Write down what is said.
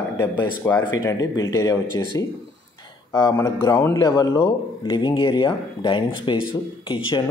70 square feet అండి. Built area వచ్చేసి మన గ్రౌండ్ లెవెల్లో living area, dining space, kitchen.